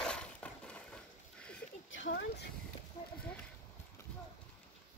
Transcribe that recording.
It turns quite a bit.